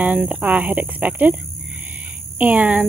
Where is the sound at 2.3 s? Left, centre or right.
Right.